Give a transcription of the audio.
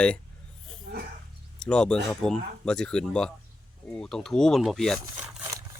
รอเบิ่งครับผมว่าสิขึ้นบ่โอ้ต้องถูมันบ่เพียด